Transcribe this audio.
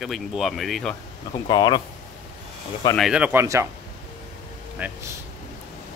Cái bình buồm này đi thôi, nó không có đâu. Cái phần này rất là quan trọng. Đấy.